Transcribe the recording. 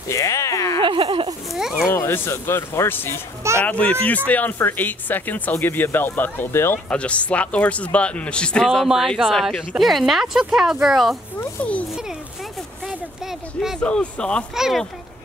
Yeah. Oh, this is a good horsey. Adley, if you stay on for 8 seconds, I'll give you a belt buckle. Deal? I'll just slap the horse's butt and if she stays on for 8 seconds. You're a natural cowgirl. Better, better, better, better, She's so soft. Better, better.